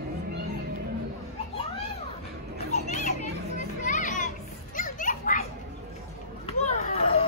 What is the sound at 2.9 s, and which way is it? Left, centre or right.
Children playing, left.